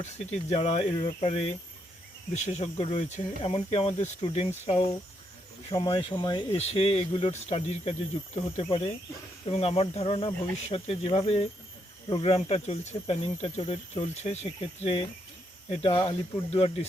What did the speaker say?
ইউনিভার্সিটির যারা এর ব্যাপারে বিশেষজ্ঞ রয়েছেন, এমনকি আমাদের স্টুডেন্টসরাও সময়ে সময় এসে এগুলোর স্টাডির কাজে যুক্ত হতে পারে। এবং আমার ধারণা, ভবিষ্যতে যেভাবে প্রোগ্রামটা চলছে, প্ল্যানিংটা চলছে, সেক্ষেত্রে এটা আলিপুরদুয়ার।